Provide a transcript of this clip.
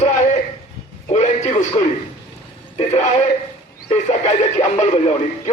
आहे कोळ्यांची घुसखोरी, तिसरं आहे पेसा कायद्याची अंमलबजावणी.